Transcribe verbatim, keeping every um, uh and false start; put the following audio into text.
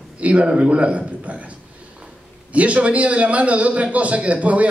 Iban a regular las prepagas. Y eso venía de la mano de otra cosa que después voy a